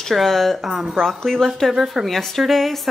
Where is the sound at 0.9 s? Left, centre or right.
Centre.